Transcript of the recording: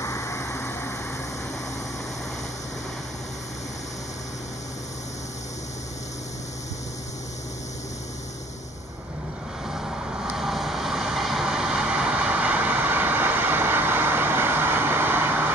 (no speech)